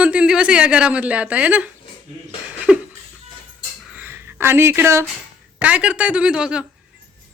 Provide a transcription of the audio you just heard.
2-3 दिवस या घरामधले आता आहे ना. आणि इकडं काय करताय तुम्ही दोघं?